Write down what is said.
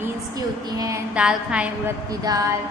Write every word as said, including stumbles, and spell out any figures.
Beans की होती हैं, दाल खाएं, उड़द की दाल।